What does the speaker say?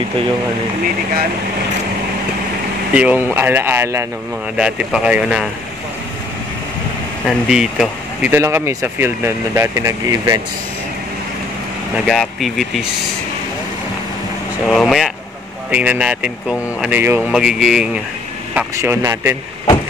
Dito yung ano, yung alaala ng mga dati pa kayo na nandito. Dito lang kami sa field na dati nag-events, nag-activities. So maya, tingnan natin kung ano yung magiging action natin.